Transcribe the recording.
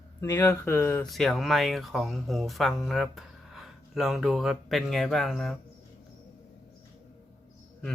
นี่ก็คือเสียงไมค์ของหูฟังนะครับ ลองดูครับเป็นไงบ้างนะครับ